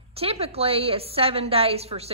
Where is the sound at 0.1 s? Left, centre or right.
Centre.